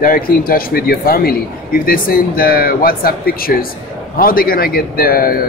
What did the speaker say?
Directly in touch with your family. If they send WhatsApp pictures, how are they gonna get the